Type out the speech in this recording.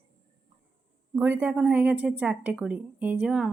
ঘড়িতে এখন হয়ে গেছে 4টে 20। এই যে।